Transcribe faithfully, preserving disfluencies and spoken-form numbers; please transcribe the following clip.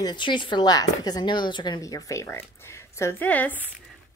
The trees for last because I know those are gonna be your favorite. So this